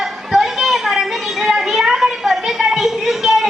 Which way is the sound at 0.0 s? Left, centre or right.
Centre.